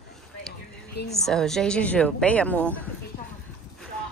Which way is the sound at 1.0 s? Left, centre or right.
Centre.